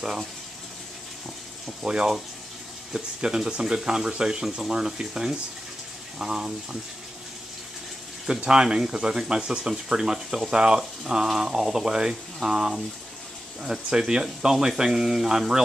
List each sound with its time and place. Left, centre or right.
1.7 s speech: centre
8.5 s speech: centre